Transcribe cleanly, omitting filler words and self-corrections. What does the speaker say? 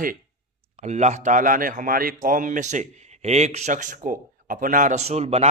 है। अल्लाह ताला ने हमारी कौम में से एक शख्स को अपना रसूल बना।